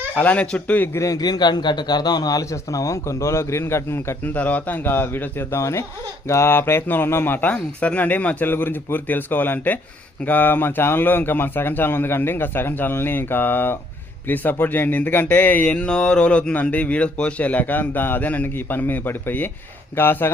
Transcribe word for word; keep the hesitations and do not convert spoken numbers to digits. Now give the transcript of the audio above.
అలానే చుట్టూ ఈ green green garden కట్ట కడదామని ఆలోచిస్తున్నాము. కొన్ని రోజులు గ్రీన్ గార్డెన్ కట్టిన తర్వాత ఇంకా వీడియోస్ చేద్దామని ఇంకా ఆ ప్రయత్నంలో ఉన్నమాట. సరేనండి, మా చెల్లెల గురించి పూర్తి తెలుసుకోవాలంటే ఇంకా మన ఛానల్లో ఇంకా మన సెకండ్ ఛానల్ ఉంది కండి, ఇంకా సెకండ్ ఛానల్ని ఇంకా ప్లీజ్ సపోర్ట్ చేయండి. ఎందుకంటే ఎన్నో రోజులు అవుతుందండి వీడియోస్ పోస్ట్ చేయలేక, దా- అదేనండి ఈ పని మీద పడిపోయి ఇంకా సెకండ్.